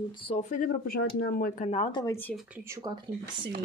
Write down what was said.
Софа, и добро пожаловать на мой канал. Давайте я включу как-нибудь свет.